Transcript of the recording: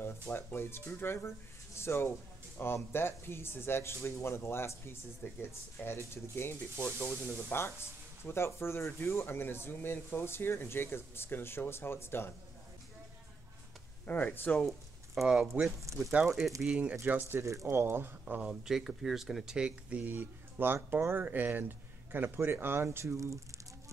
Flat blade screwdriver. So that piece is actually one of the last pieces that gets added to the game before it goes into the box. So without further ado, I'm going to zoom in close here and Jacob's going to show us how it's done. Alright, so without it being adjusted at all, Jacob here is going to take the lock bar and kind of put it onto